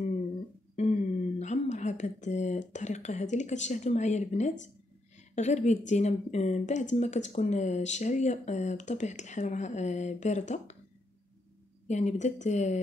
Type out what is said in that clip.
نعمرها بهاد الطريقة هذه اللي كتشاهدوا معايا البنات، غير بيدينا. بعد ما كتكون الشعرية بطبيعة الحال راها باردة، يعني بدات.